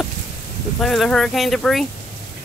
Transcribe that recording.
You playing with the hurricane debris?